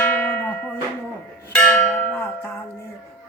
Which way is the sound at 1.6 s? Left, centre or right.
Left.